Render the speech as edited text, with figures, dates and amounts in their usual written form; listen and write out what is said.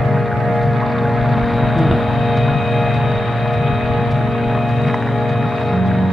Huh.